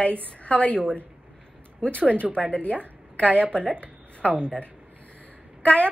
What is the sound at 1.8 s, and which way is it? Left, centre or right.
A woman's voice, left.